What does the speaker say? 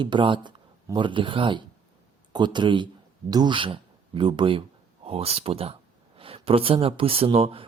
Брат Мордехай, котрий дуже любив Господа. Про це написано.